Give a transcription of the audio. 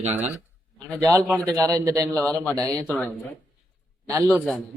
இருக்காங்க. ஆனால் யாழ்ப்பாணத்துக்காரர் இந்த டைம்ல வர மாட்டாங்க. ஏன் சொல்லுவாங்க, நல்லூர் தானே.